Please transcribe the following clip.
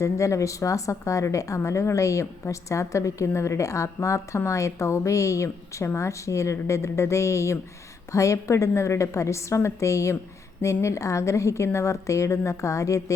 അചഞ്ചല വിശ്വാസക്കാരുടെ അമലുകളെയും പശ്ചാത്തപിക്കുന്നവരുടെ ആത്മാർത്ഥമായ തൗബയെയും ക്ഷമാശീലരുടെ ദൃഢതയെയും ഭയപ്പെടുന്നവരുടെ പരിശ്രമത്തെയും നിന്നിൽ ആഗ്രഹിക്കുന്നവർ തേടുന്ന കാര്യത്തെ.